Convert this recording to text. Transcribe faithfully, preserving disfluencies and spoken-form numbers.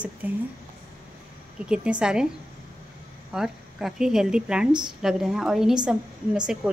सकते हैं कि कितने सारे और काफ़ी हेल्दी प्लांट्स लग रहे हैं। और इन्हीं सब में से।